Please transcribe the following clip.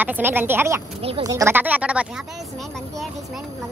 पे सीमेंट बनती है भैया? बिल्कुल। तो बता दो यार थोड़ा बहुत। यहाँ पे सीमेंट बनती है, फिर सीमेंट।